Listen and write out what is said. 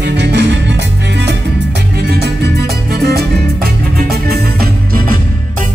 (no speech)